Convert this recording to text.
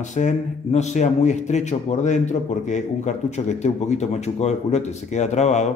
No sea muy estrecho por dentro, porque un cartucho que esté un poquito machucado el culote se queda trabado.